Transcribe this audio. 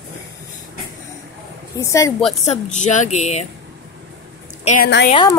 He said, "What's up, Juggy?" And I am